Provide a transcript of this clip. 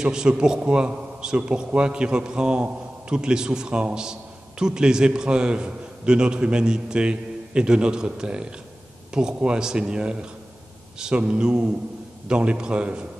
Sur ce pourquoi qui reprend toutes les souffrances, toutes les épreuves de notre humanité et de notre terre. Pourquoi, Seigneur, sommes-nous dans l'épreuve?